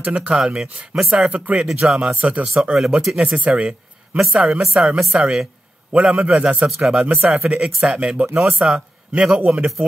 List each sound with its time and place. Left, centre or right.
0.0 s a woman's voice: centre
0.6 s a woman's voice: centre
2.1 s a woman's voice: centre